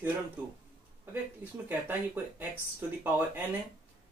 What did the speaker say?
Theorem 2। अब इसमें कहता है कि कोई x to the power n है।